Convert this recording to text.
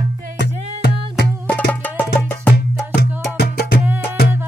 Tej zieloniutkiej Ptoszkowi śpiewa.